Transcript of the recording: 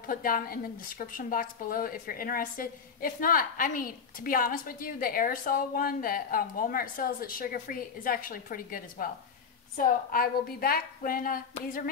Put down in the description box below if you're interested. If not, I mean, to be honest with you, the aerosol one that Walmart sells that's sugar-free is actually pretty good as well. So I will be back when these are made.